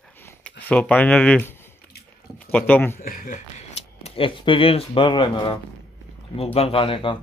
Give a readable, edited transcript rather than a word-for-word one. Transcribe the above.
So finally खत्म। Experience बढ़ रहा है मेरा मुकबांग खाने का।